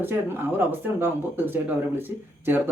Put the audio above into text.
തീർച്ചയായിട്ടും ആ ഒരു അവസ്ഥ ഉണ്ടാകുമ്പോൾ തീർച്ചയായിട്ടും അവരെ വിളിച്ച് ചേർത്ത്.